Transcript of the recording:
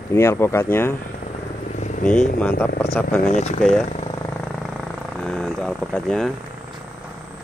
Ini alpukatnya. Ini mantap percabangannya juga ya. Nah, untuk alpukatnya.